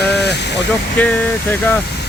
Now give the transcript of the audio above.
어저께 제가